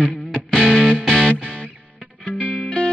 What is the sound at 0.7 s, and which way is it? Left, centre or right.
Music, centre.